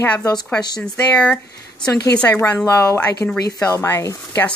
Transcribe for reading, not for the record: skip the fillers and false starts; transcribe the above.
Have those questions there, so in case I run low, I can refill my guess.